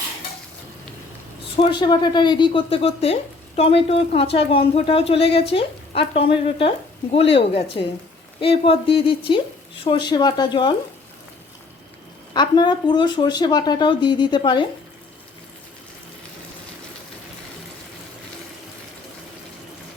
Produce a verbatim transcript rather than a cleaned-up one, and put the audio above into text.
সর্ষে বাটাটা রেডি করতে করতে টমেটোর কাঁচা গন্ধটাও চলে গেছে আর টমেটোটা গলেও গেছে। এরপর দিয়ে দিচ্ছি সর্ষে বাটা জল। আপনারা পুরো সর্ষে বাটাটাও দিয়ে দিতে পারেন।